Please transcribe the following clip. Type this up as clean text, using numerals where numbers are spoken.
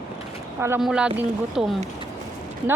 Alam mo laging gutom.